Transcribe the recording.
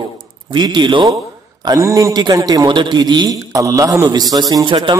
వీటిలో అన్నింటికంటే మొదటిది అల్లాహ్ను విశ్వసించటం.